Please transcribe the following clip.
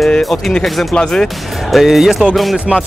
od innych egzemplarzy. Jest to ogromny smaczek.